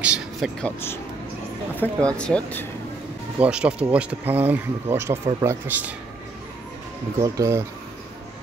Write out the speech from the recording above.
Thick cuts. I think that's it. We've got our stuff to wash the pan, and we've got our stuff for our breakfast. We've got the